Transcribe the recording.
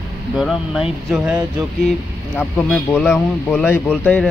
गरम नाइफ जो है, जो कि आपको मैं बोला हूँ, बोलता ही।